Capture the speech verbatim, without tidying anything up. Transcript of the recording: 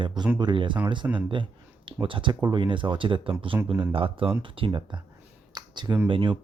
무승부를 예상을 했었는데 뭐 자책골로 인해서 어찌됐든 무승부는 나왔던 두 팀이었다. 지금 맨유.